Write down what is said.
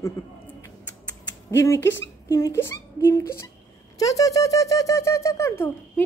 Give me kiss, give me kiss, give me kiss. चो चो चो चो चो चो चो कर दो।